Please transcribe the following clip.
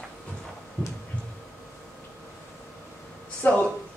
So